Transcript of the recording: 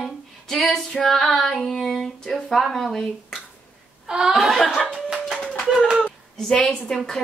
Just trying to find my way. Gente, eu tenho um